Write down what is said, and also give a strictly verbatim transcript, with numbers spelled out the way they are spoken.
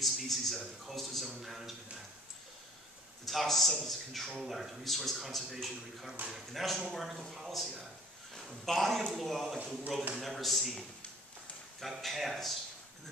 Species Act, the Coastal Zone Management Act, the Toxic Substances Control Act, the Resource Conservation and Recovery Act, the National Environmental Policy Act. A body of law like the world had never seen got passed.